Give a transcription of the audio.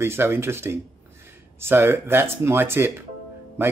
Be so interesting. So that's my tip. Make